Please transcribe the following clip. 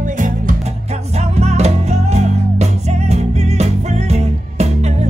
'Cause I'm my love, set me free. And